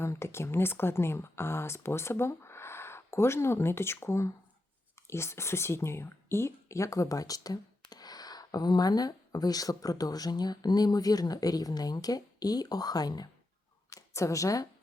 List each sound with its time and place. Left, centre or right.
0.0 s speech: left
13.9 s speech: left